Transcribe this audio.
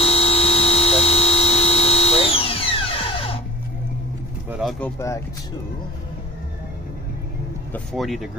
But I'll go back to the 40 degree.